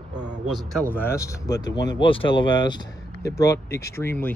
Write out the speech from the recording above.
Wasn't televised, but the one that was televised, it brought extremely